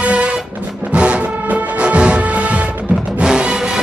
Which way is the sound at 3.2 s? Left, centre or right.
Right.